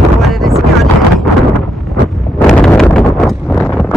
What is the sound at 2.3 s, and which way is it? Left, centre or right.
Wind noise, centre.